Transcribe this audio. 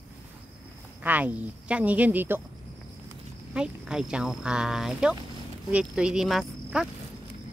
かいちゃん、逃げんでいいと。はい、かいちゃんおはよう。ウエットいりますか？